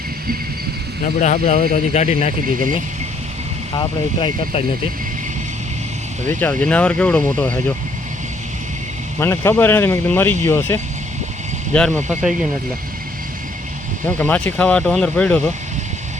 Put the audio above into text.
નબળા હબળા હોય તો હજી ગાડી નાખી દી ગમે. આ આપણે ટ્રાય કરતા જ નથી. તો વિચાર, જનાવર કેવડો મોટો છે જો. મને ખબર નથી, મેં કીધું મરી ગયો હશે, જારમાં ફસાઈ ગયો ને એટલે. કેમ કે માછી ખાવા તો અંદર પડ્યો હતો.